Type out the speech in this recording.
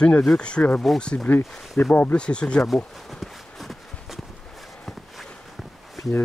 Il y en a deux que je suis à bois aussi bleu. Les bords bleus, c'est ceux que j'abats. Puis